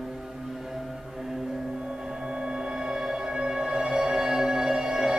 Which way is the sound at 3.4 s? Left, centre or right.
Right.